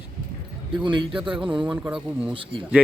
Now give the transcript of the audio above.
দেখুন, এইটা তো এখন অনুমান করা খুব মুশকিল।